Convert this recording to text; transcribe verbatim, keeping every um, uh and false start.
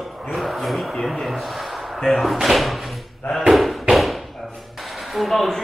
有有一点点，可以啊，来来来，用道具。